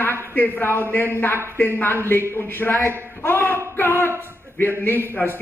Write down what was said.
Nackte Frau neben nackten Mann liegt und schreit, oh Gott, wird nicht als